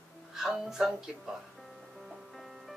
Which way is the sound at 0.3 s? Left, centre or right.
Centre.